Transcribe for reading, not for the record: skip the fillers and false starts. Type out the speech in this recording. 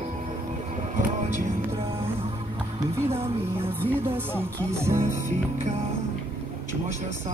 Pode entrar, bem-vinda à minha vida se quiser ficar. Te mostro essa.